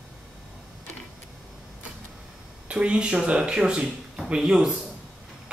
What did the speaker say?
To ensure the accuracy, we use.